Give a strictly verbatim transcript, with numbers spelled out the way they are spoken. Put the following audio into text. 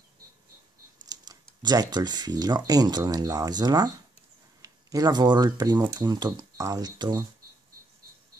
Getto il filo, entro nell'asola e lavoro il primo punto alto.